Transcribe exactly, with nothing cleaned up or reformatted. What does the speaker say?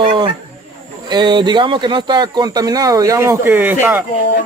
Eh, digamos que no está contaminado, digamos que está...